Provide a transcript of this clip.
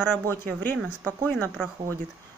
На работе время спокойно проходит.